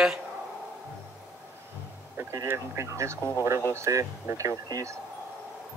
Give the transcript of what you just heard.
Eu queria vir pedir desculpa pra você do que eu fiz.